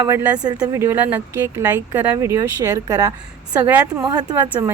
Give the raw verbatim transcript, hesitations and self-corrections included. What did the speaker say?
आवडला असेल तर व्हिडिओला नक्की एक लाईक करा, व्हिडिओ शेअर करा. सगळ्यात महत्त्वाचं.